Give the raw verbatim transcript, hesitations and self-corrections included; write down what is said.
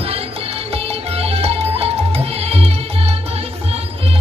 (no speech)